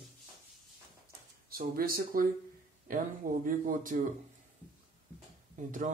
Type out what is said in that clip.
So basically, n will be equal to